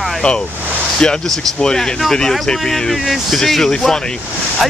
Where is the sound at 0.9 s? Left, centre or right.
Centre.